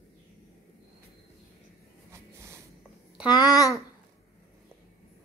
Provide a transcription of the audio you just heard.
다.